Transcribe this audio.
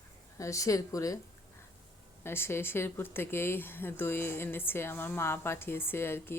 শেরপুরে। সে শেরপুর থেকেই দই এনেছে, আমার মা পাঠিয়েছে আর কি।